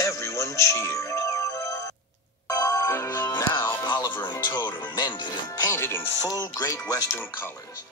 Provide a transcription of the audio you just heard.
Everyone cheered. Now Oliver and Toad are mended and painted in full Great Western colors.